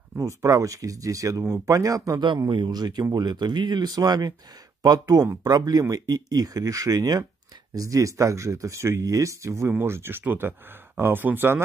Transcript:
Ну, справочки здесь, я думаю, понятно, да, мы уже тем более это видели с вами. Потом проблемы и их решения. Здесь также это все есть. Вы можете что-то функционально.